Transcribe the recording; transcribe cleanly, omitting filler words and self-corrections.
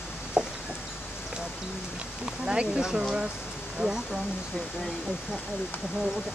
But he like to show us how strong his horse is.